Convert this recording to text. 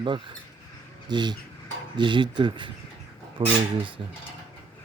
Bak. Digiturk projesi.